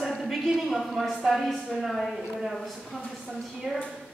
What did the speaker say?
At the beginning of my studies, when I was a contestant here,